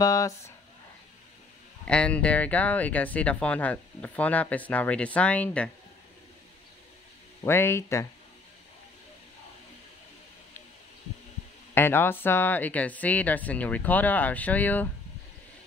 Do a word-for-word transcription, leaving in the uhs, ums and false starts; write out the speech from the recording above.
And there you go. You can see the phone has, the phone app is now redesigned. Wait. And also you can see there's a new recorder. I'll show you.